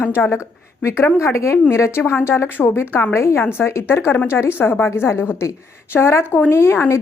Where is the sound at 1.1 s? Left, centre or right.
Left.